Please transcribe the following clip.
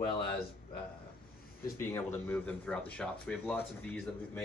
Well as just being able to move them throughout the shop. So we have lots of these that we've made.